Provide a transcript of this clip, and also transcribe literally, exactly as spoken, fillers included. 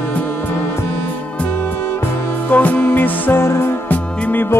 Con mi ser y mi voz.